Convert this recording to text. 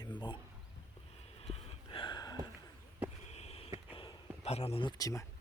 뭐 바람은 없지만.